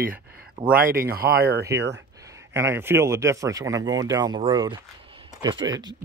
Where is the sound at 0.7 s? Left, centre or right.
Right.